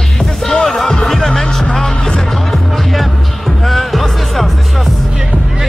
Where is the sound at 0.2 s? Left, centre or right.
Centre.